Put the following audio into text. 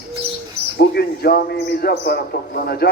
Bugün camimize para toplanacak.